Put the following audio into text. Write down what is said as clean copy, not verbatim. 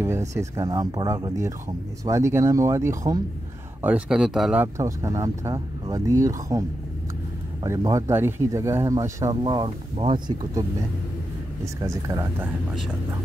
वजह से इसका नाम पड़ा गदीर खुम। इस वादी का नाम है वादी खुम और इसका जो तालाब था उसका नाम था गदीर खुम। और ये बहुत तारीख़ी जगह है माशाअल्लाह, और बहुत सी कुतुब में इसका ज़िक्र आता है माशाअल्लाह।